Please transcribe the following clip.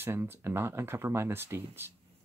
Sins and not uncover my misdeeds.